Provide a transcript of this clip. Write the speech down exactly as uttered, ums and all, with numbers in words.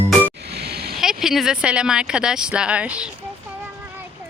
Hepinize selam arkadaşlar. Selam.